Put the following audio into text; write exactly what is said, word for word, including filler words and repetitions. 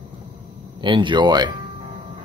Enjoy.